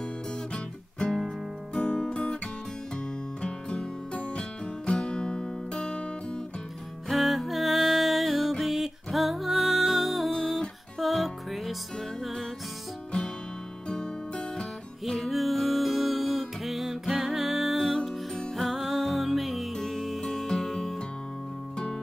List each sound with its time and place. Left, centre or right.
1.1 s music: centre
1.8 s music: left
3.4 s music: left
7.1 s music: centre
13.8 s music: centre
15.0 s music: centre